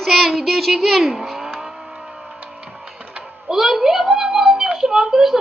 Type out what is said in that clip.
Sen video çekiyor musun? Ulan niye bana mal diyorsun arkadaşlar?